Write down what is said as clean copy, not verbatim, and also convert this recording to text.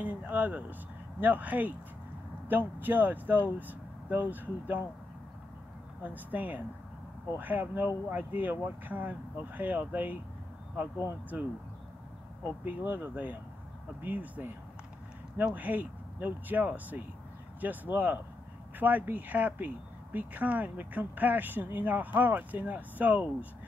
In others. No hate. Don't judge those who don't understand or have no idea what kind of hell they are going through, or belittle them, abuse them. No hate, no jealousy, just love. Try to be happy, be kind with compassion in our hearts and our souls.